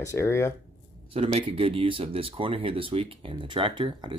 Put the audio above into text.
Nice area. So to make a good use of this corner here this week and the tractor, I